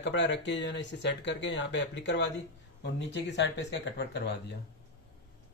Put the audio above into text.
कपड़ा रख के जो है ना इसे सेट करके यहाँ पे एप्लिक करवा दी और नीचे की साइड पे इसका कटवर्क करवा दिया।